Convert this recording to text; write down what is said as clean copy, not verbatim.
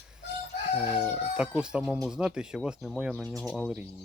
Також самому знати, що у вас немає на нього алергії.